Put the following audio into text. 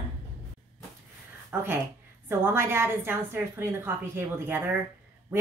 Okay, so while my dad is downstairs putting the coffee table together, we